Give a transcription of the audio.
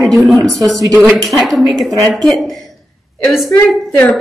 Doing what I'm supposed to be doing. Can I come make a thread kit? It was very therapeutic.